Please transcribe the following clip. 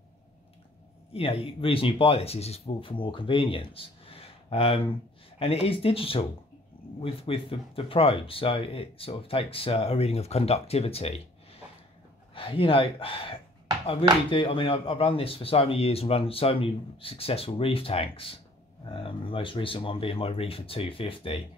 You know, the reason you buy this is just for more convenience. And it is digital with the probe, so it sort of takes a reading of conductivity. You know, I really do. I mean, I've run this for so many years and run so many successful reef tanks. The most recent one being my Reefer 250.